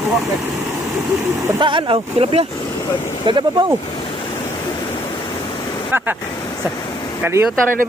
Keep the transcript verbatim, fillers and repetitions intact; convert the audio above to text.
Pantaan aw, tilapia. Kada babaw. Kaliyota rin.